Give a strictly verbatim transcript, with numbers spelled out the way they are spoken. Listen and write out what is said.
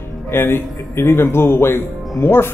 And it, it even blew away more.